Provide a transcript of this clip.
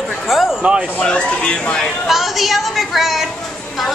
Brick road. Nice. Someone else to be in my. Follow the yellow brick road.